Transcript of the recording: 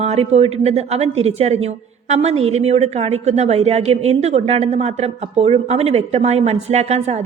മാറിപ്പോയിട്ടുണ്ടെന്ന് അവൻ തിരിച്ചറിഞ്ഞു. അമ്മ നീലിമയോട് കാണിക്കുന്ന വൈരാഗ്യം എന്തുകൊണ്ടാണെന്ന് മാത്രം അപ്പോഴും അവന് വ്യക്തമായി മനസ്സിലാക്കാൻ സാധിച്ചു.